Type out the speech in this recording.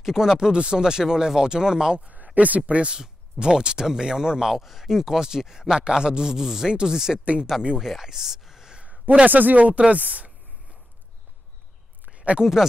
Que quando a produção da Chevrolet volte ao normal, esse preço volte também ao normal, encoste na casa dos 270 mil reais. Por essas e outras, é com prazer.